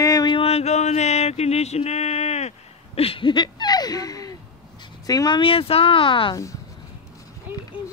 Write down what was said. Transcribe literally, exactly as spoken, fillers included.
We want to go in the air conditioner. Sing mommy a song.